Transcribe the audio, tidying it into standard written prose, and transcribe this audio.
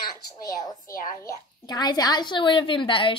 Actually, Elsie, yeah. Guys, it actually would have been better.